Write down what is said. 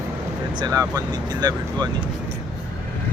तर चला, आपण निखिलला भेटू आणि.